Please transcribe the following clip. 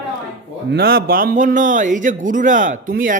না, ব্রাহ্মণ নয়, এই যে গুরুরা, তুমি।